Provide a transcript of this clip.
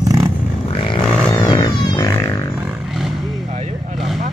Ayo, ala pa.